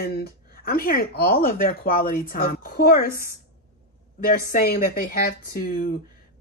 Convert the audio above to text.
And I'm hearing all of their quality time. Of course, they're saying that they have to